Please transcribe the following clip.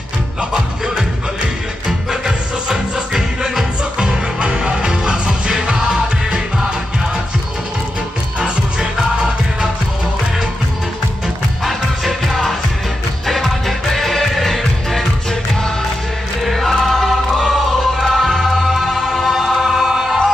La pacchia le galline, perché so senza spine, non so come mangiare. La società dei magnaccioni, la società della gioventù, a noi ci piace le magna e bere, e non ci piace lavorare.